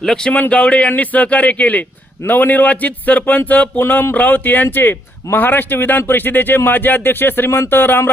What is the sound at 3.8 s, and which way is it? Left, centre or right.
Speech, left.